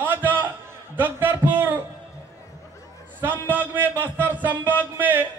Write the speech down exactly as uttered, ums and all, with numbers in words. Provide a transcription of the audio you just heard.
आज जगदलपुर संभाग में, बस्तर संभाग में।